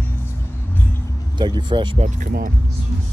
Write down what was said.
Dougie Fresh about to come on.